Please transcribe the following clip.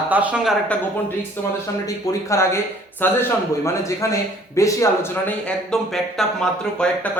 তার সঙ্গে আরেকটা গোপন ট্রিক্স তোমাদের সামনে ঠিক পরীক্ষার আগে সাজেশন বই, মানে যেখানে বেশি আলোচনা নেই, একদম প্যাকড আপ মাত্র কয়েকটা।